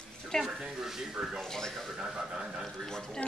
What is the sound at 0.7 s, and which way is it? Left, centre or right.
Speech, centre.